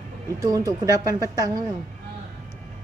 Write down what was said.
Itu untuk kudapan petang tu.